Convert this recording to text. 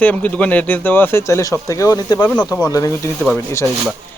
এমনকি দোকানের অ্যাড্রেস দেওয়া আছে, চাইলে সব থেকেও নিতে পারবেন অথবা অনলাইনে কিন্তু নিতে পারবেন এই শাড়িগুলো।